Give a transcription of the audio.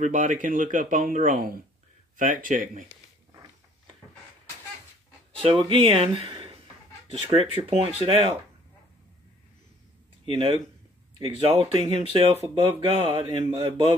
Everybody can look up on their own. Fact check me. So again, the scripture points it out. You know, exalting himself above God and above